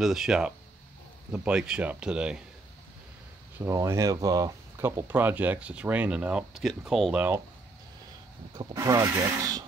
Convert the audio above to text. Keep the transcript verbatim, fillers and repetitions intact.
To the shop, the bike shop today. So I have a couple projects. It's raining out. It's getting cold out. A couple projects.